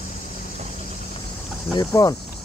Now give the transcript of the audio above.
Λοιπόν.